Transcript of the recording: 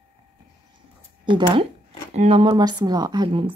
إذا عندنا مور ما رسمنا هاد.